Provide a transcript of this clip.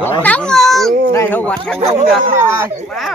Đóng luôn. Đây thu hoạch không kìa.